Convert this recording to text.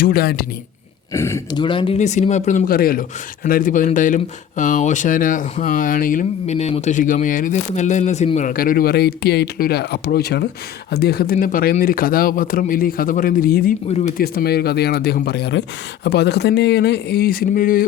Jude Antony. Jude Antony cinema എപ്പോഴും നമുക്കറിയാമല്ലോ. 2018 ഓശാന ആണെങ്കിലും പിന്നെ മുത്തശ്ശി ഗമയായാലും ഇതൊക്കെ നല്ല നല്ല സിനിമകളാണ്. കാരണം ഒരു വെറൈറ്റി ആയിട്ടുള്ളൊരു അപ്രോച്ചാണ് അദ്ദേഹത്തിന്റെ പറയുന്നൊരു കഥാപാത്രം അല്ലെങ്കിൽ കഥ പറയുന്ന രീതിയും ഒരു വ്യത്യസ്തമായൊരു കഥയാണ് അദ്ദേഹം പറയാറ്. അപ്പോൾ അതൊക്കെ തന്നെയാണ് ഈ സിനിമയിൽ.